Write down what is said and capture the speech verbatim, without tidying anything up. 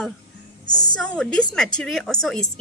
So this material also is.